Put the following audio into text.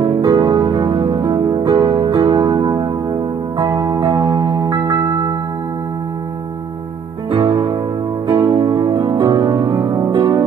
(no speech)